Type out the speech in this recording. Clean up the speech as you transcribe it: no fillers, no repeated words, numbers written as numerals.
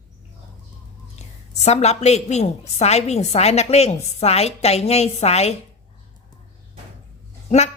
สำหรับเลขวิ่ง สายวิ่ง สายนักเลงสายใจใหญ่สาย นัก